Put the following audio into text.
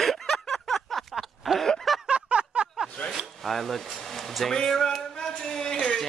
That's right. Alright, look, James.